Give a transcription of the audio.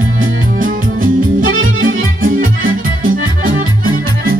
(no speech)